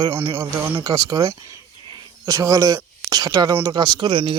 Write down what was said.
অনেক অনেক কাজ করে। সকালে 7টা 8টার মতো কাজ করে নিজের।